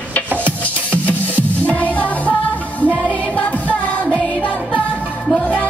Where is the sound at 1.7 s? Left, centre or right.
Left.